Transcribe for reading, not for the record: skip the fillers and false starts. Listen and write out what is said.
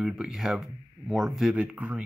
but you have more vivid green.